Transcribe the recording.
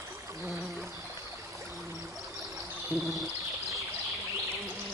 (no speech)